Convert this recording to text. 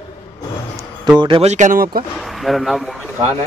तो ड्राइवर जी क्या नाम है आपका? मेरा नाम मोमिन खान है।